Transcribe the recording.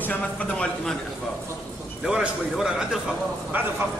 مشان ما تقدموا على الامام يا أحباب. لورا شوي، لورا عند الخط، بعد الخط.